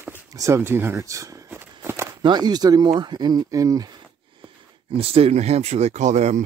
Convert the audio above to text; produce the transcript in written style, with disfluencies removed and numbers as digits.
1700s. Not used anymore. In the state of New Hampshire, they call them